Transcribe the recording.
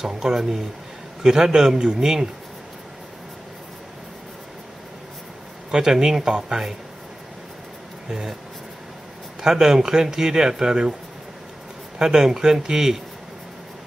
2 กรณี คือถ้าเดิมอยู่นิ่ง ก็จะนิ่งต่อไป นะฮะ ถ้าเดิมเคลื่อนที่ด้วยอัตราเร็ว ถ้าเดิมเคลื่อนที่